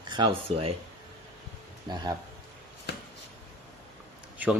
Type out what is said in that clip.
ข้าวสวย นะครับ ช่วง